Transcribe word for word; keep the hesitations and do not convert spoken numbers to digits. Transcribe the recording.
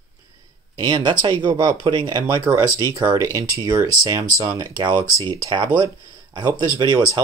And that's how you go about putting a micro S D card into your Samsung Galaxy tablet. I hope this video was helpful.